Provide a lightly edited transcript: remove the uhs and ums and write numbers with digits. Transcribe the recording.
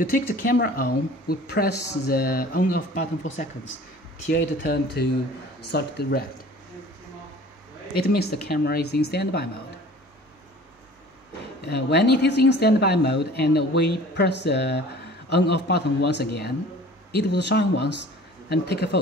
To take the camera on, we press the on-off button for seconds till it turns to solid red. It means the camera is in standby mode. When it is in standby mode and we press the on-off button once again, it will shine once and take a photo.